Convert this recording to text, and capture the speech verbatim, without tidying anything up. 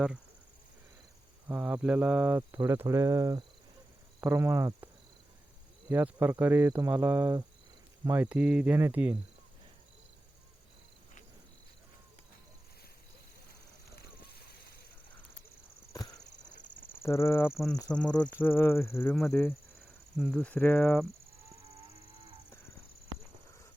आपल्याला थोड्या थोड्या प्रमाणात याच प्रकारे तुम्हाला माहिती देण्यात येईल. तर आपण समोरच व्हिडिओमध्ये दुसऱ्या.